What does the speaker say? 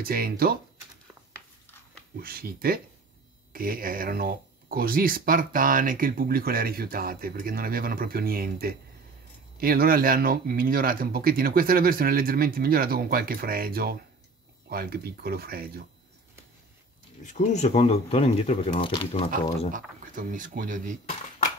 Uscite, che erano così spartane che il pubblico le ha rifiutate perché non avevano proprio niente, e allora le hanno migliorate un pochettino. Questa è la versione leggermente migliorata con qualche fregio, qualche piccolo fregio. Scusa un secondo, torno indietro perché non ho capito una cosa. Ah, questo è un miscuglio di.